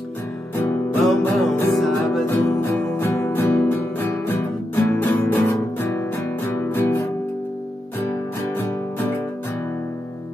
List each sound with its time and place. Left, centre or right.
1.0 s music: centre
8.5 s music: centre